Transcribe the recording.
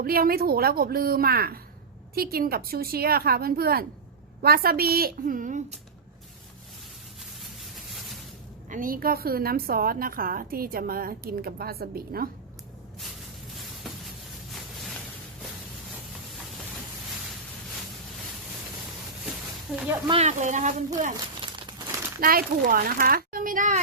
เรียกไม่ถูกแล้วกบลืมอ่ะ ที่กินกับชูชิอะค่ะเพื่อนๆ วาซาบิ อันนี้ก็คือน้ำซอสนะคะ ที่จะมากินกับวาซาบิเนาะ คือเยอะมากเลยนะคะเพื่อนๆ ได้ถั่วนะคะไม่ได้